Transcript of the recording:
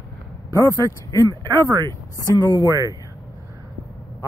Perfect in every single way.